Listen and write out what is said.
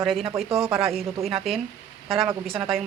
Ready na po ito para ilutuin natin. Tara, mag-umpisa na tayong.